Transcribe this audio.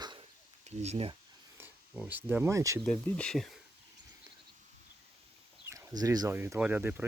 Пізня. Ось, де менші, де більші. Зрізаю два ряди.